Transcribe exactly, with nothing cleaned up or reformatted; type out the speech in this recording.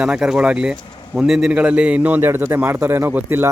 ದನ ಕರುಗಳಾಗಲಿ. ಮುಂದಿನ ದಿನಗಳಲ್ಲಿ ಇನ್ನೂ ಒಂದೆರಡು ಜೊತೆ ಮಾಡ್ತಾರೆ ಏನೋ ಗೊತ್ತಿಲ್ಲ.